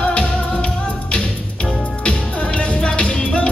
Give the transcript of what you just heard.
Let's rock some more.